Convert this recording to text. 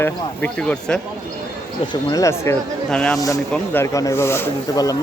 বিক্রি করছে। দর্শক মনে হলে আজকে ধানের আমদানি কম, যার কারণে এভাবে আপনি দিতে পারলাম না।